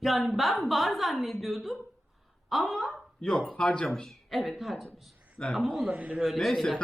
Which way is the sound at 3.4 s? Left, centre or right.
Centre.